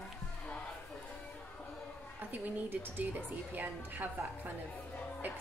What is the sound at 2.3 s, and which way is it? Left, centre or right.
A woman's voice, right.